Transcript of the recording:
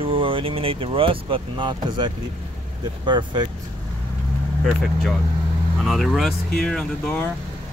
To eliminate the rust, but not exactly the perfect job. Another rust here on the door.